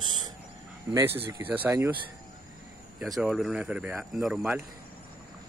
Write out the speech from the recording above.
Meses y quizás años ya se va a volver una enfermedad normal.